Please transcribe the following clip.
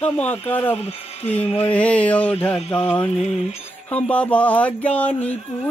क्षमा करब की मोहे औढरदानी, हम बाबा ज्ञानी।